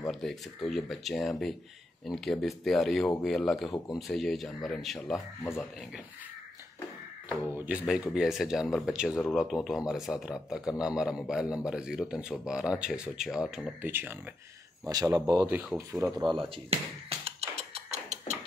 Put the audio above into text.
देख सकते हो ये बच्चे हैं अभी, इनकी अभी तैयारी हो गई अल्लाह के हुक्म से, ये जानवर इंशाल्लाह मज़ा देंगे। तो जिस भाई को भी ऐसे जानवर बच्चे ज़रूरत हो तो हमारे साथ राब्ता करना। हमारा मोबाइल नंबर है 0312 666 2996। माशाल्लाह बहुत ही खूबसूरत और आला चीज़ है।